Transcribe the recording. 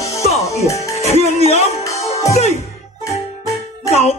大业千年，你老。